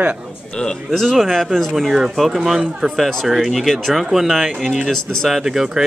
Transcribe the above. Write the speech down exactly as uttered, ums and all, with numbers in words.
Ugh. This is what happens when you're a Pokemon professor and you get drunk one night and you just decide to go crazy.